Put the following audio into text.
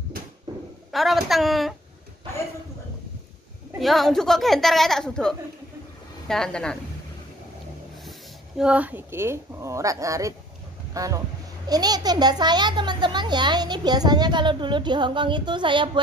Lara weteng. Ya cukup genter kae tak suduk. Jangan tenan. Yo iki orat ngarit anu. Ini tenda saya, teman-teman ya. Ini biasanya kalau dulu di Hong Kong itu saya buat.